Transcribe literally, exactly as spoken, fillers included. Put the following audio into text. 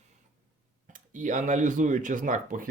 І аналізуючи знак похідної.